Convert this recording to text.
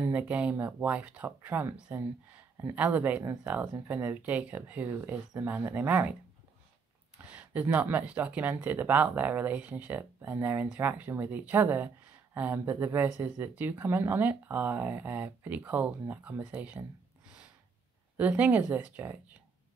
The game at wife top trumps and elevate themselves in front of Jacob, who is the man that they married. There's not much documented about their relationship and their interaction with each other, but the verses that do comment on it are pretty cold in that conversation. But the thing is this, church.